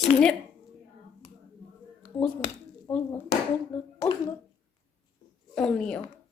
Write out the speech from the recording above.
Şimdi olma, olma, olma, olma. Olmuyor.